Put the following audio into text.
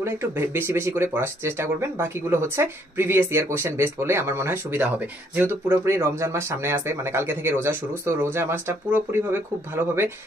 একটু বেশি বেশি করে পড়ার চেষ্টা করবেন। বাকিগুলো হচ্ছে previous year question based বলে আমার মনে হয় সুবিধা হবে। যেহেতু পুরোপুরি রমজান মাস সামনে আছে, মানে কালকে থেকে রোজা শুরু, তো রোজা মাসটা পুরোপুরিভাবে খুব ভালোভাবে